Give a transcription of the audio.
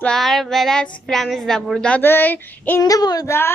Belə süfrəmiz də buradadır. İndi burada.